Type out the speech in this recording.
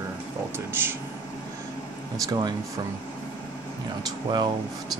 Voltage. It's going from, you know, 12 to